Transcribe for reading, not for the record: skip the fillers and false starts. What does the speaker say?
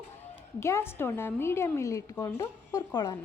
Gas ಸ್ಟೋವ್ನ ಮೀಡಿಯಮಲ್ಲಿ ಇಟ್ಕೊಂಡು ಹುರ್ಕೊಳ್ಳೋಣ.